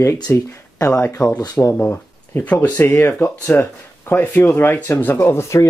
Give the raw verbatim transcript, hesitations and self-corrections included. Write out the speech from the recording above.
eighty L I cordless lawnmower. You probably see here I've got uh, quite a few other items. I've got over three.